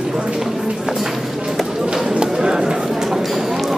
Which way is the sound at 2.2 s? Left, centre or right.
Right.